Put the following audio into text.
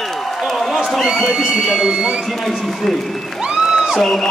Oh, last time we played this together was 1983. So.